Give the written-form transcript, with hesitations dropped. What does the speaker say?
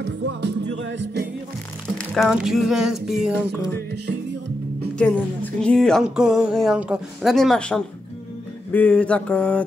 Quand tu respires encore. Encore et encore. Regardez ma chambre. But d'accord.